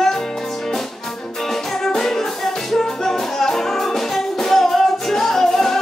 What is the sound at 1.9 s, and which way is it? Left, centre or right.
Music, centre.